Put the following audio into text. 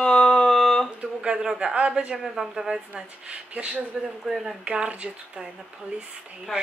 Długa droga, ale będziemy wam dawać znać. Pierwszy raz będę w ogóle na gardzie tutaj, na police station.